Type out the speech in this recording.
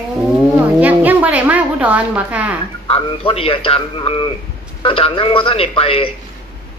โอ้ ยังบ่ได้มาอุดรบ่ค่ะ อันพอดีอาจารย์ยังบ่ทันได้ไป